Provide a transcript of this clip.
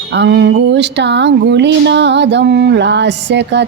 అంగుష్టాంగులినాదం లాస్యక.